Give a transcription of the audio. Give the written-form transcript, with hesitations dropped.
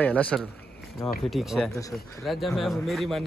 है ना सर? हाँ, फिर ठीक से। Okay sir. राजा मैं हूँ, मेरी मान।